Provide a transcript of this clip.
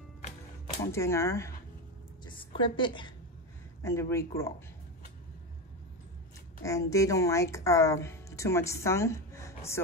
Container, just scrape it and regrow. And they don't like too much sun, so.